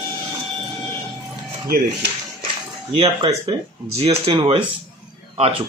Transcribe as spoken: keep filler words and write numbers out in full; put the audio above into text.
ये देखिए, ये आपका इस पर G S T invoice आ चुका।